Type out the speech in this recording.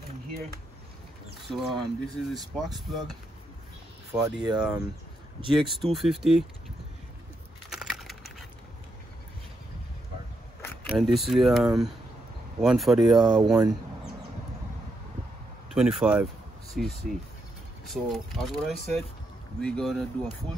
In here. So this is the spark plug for the GX250, and this is one for the 125cc. So as what I said, we're gonna do a full